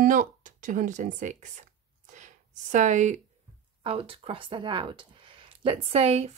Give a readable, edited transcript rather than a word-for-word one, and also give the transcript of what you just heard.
Not 206. So I would cross that out. Let's say,